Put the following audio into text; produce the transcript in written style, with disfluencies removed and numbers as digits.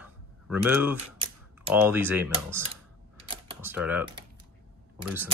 Remove all these 8 mils. I'll start out loosen.